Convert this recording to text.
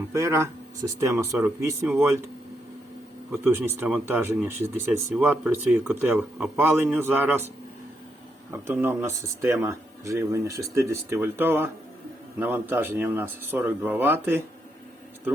Ампера, система 48 вольт, потужність навантаження 67 Вт, працює котел опалення зараз. Автономна система живлення 60 вольтова, навантаження у нас 42 Вт.